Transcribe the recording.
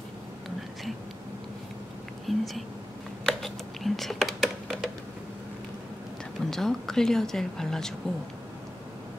노란색, 흰색, 흰색. 자, 먼저 클리어 젤 발라주고.